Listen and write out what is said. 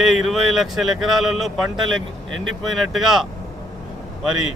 20 లక్షల ఎకరాలలో పంటలు ఎండిపోయినట్టుగా మరి.